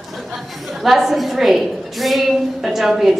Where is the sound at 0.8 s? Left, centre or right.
Centre.